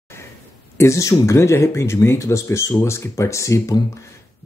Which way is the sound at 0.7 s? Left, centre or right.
Left.